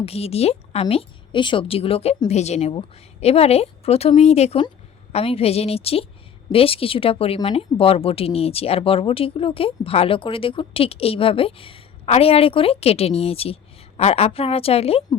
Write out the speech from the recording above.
ঘি দিয়ে আমি এই সবজিগুলোকে ভেজে নেব। এবারে প্রথমেই দেখুন আমি ভেজে নিচ্ছি বেশ কিছুটা পরিমাণে বরবটি নিয়েছি। আর বরবটিগুলোকে ভালো করে দেখুন ঠিক এইভাবে আড়ে আড়ে করে কেটে নিয়েছি। আর আপনারা চাইলে